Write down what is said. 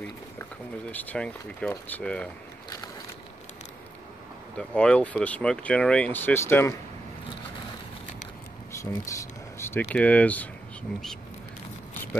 That come with this tank, we got the oil for the smoke generating system, some stickers, some spare.